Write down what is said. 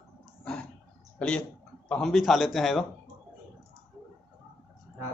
चलिए तो हम भी खा लेते हैं। तो।